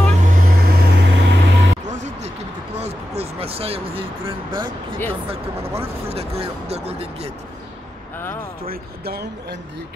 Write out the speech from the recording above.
Close it, they keep it closed because Messiah, when he turned back, he come back to Malabar through the Golden Gate. He destroyed it down and he